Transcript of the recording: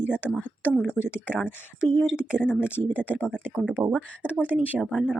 തീരാത്ത മഹത്വമുള്ള ഒരു ദിക്റാണ്. അപ്പോൾ ഈ ഒരു ദിക്ർ നമ്മുടെ ജീവിതത്തിൽ പകർത്തിക്കൊണ്ട് പോവുക. അതുപോലെ തന്നെ ഈ ശഅബാനിലെ.